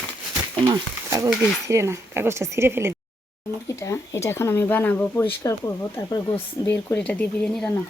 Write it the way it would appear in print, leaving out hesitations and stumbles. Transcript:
ওমা, কাগজ দিয়ে ছিঁড়ে না, কাগজটা ছিঁড়ে ফেলে। মুরগিটা এটা এখন আমি বানাবো, পরিষ্কার করব, তারপরে গোস বের করে এটা দিয়ে বিরিয়ানি রান্না।